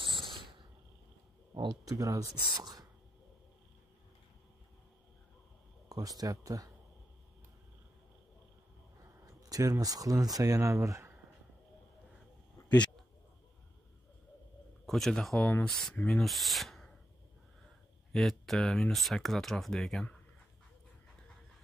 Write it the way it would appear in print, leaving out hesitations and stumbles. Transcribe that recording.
6 gradus issiq ko'rsatyapti. Termos qilinsa yana bir 5. Ko'chada havomiz -7, -8 atrofida ekan.